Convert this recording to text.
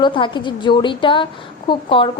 থাকে যে জরিটা খুব কড়।